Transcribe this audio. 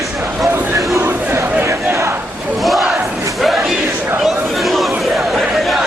Конституція, брехня! Власність, крадіжка! Конституція, брехня!